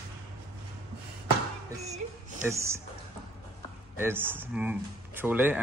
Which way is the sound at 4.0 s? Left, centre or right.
Centre.